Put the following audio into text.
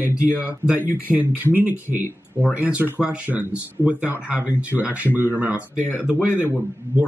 Idea that you can communicate or answer questions without having to actually move your mouth. The way they would work.